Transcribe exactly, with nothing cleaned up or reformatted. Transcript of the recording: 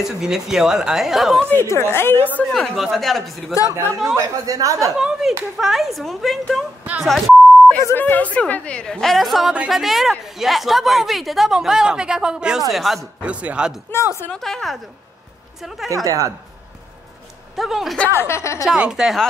Se o Vini é fiel a ela. Tá bom, Vitor, é isso, mano. Se ele gosta dela, porque se ele gostar dela, tá, tá ele não vai fazer nada. Tá bom, Vitor, faz. Vamos ver então. Não, só acho que fazendo isso. Era só uma brincadeira. É, tá bom, Vitor, tá bom. Vai lá pegar a coca pra nós. Eu sou errado? Eu sou errado? Não, você não tá errado. Você não tá errado. Quem tá errado? Tá bom, tchau. Tchau. Quem que tá errado?